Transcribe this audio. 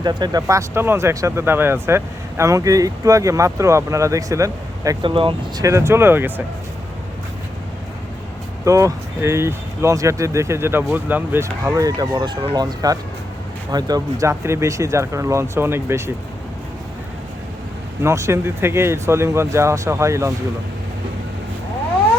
চারটা পাঁচটা লঞ্চ একসাথে দাঁড়ায় আছে। এমনকি একটু আগে মাত্র আপনারা দেখছিলেন একটা লঞ্চ ছেড়ে চলেও গেছে। তো এই লঞ্চ ঘাটটি দেখে যেটা বুঝলাম, বেশ ভালোই এটা বড় সড়ো লঞ্চ ঘাট। হয়তো যাত্রী বেশি, যার কারণে লঞ্চও অনেক বেশি। নরসিংদী থেকে এই সলিমগঞ্জ যাওয়া আসা হয় এই লঞ্চগুলো।